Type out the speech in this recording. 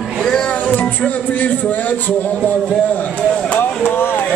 Yeah, a little trapeze for Edsel, how about that? Oh my.